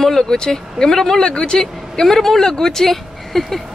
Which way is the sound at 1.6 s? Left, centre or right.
Centre.